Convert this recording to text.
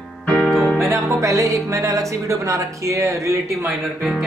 तो मैंने आपको पहले एक मैंने अलग सी वीडियो बना रखी है रिलेटिव माइनर पे।